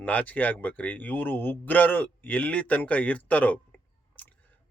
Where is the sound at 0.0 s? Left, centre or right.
Left.